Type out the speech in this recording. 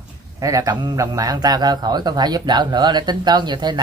Để là cộng đồng mạng ta khỏi có phải giúp đỡ nữa để tính toán như thế nào.